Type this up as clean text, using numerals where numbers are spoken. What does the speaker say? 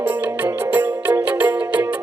(no speech)